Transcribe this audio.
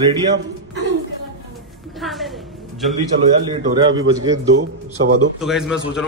Ready आप? जल्दी चलो यार, लेट हो रहा है, अभी बज गए 2, 2:15। तो गाइस मैं सोच रहा हूँ।